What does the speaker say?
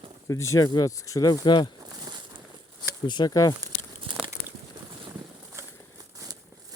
To dzisiaj akurat skrzydełka z pluszaka.